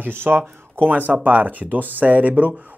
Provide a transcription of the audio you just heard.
Só com essa parte do cérebro.